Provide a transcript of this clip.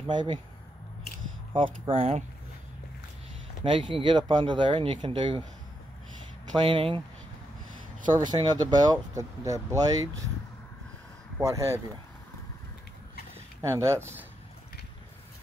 Maybe off the ground. Now you can get up under there and you can do cleaning, servicing of the belts, the blades, what have you. And that's